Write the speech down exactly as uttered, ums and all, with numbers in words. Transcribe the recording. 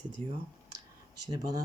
Diyor. Şimdi bana.